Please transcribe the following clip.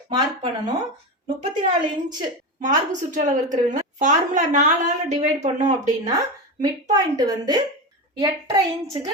Mark பண்ணணும். 34 inch மார்பு சுற்றளவு இருக்கிறவங்க ஃபார்முலா 4ஆல டிவைட் பண்ணோம் அப்படின்னா மிட் பாயிண்ட் வந்து 8.5 இன்ச்சுக்கு.